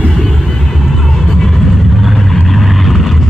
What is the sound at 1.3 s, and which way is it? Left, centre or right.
Vehicle, centre.